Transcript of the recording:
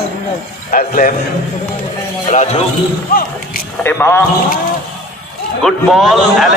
Aslem, Raju, Emma, good ball.